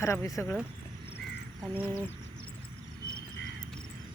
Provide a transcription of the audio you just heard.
खराब आहे सगळं. आणि.